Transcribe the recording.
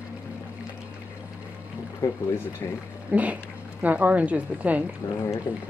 Purple is a tank. No, orange is the tank. No, I reckon.